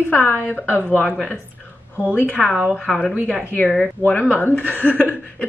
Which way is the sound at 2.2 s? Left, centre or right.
Left.